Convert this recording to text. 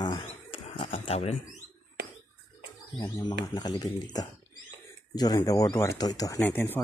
Ang tawag din. Yan yung mga nakalibing dito. During the World War II ito, 1940.